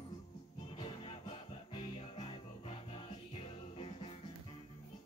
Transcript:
Do not bother me or I will bother you.